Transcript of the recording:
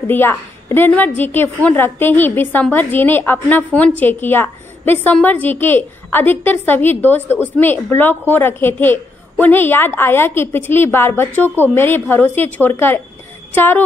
दिया। रेनवर जी के फोन रखते ही बिशंभर जी ने अपना फोन चेक किया। बिशंभर जी के अधिकतर सभी दोस्त उसमें ब्लॉक हो रखे थे। उन्हें याद आया कि पिछली बार बच्चों को मेरे भरोसे छोड़कर चारों।